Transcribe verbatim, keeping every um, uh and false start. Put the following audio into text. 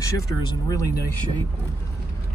Shifter is in really nice shape.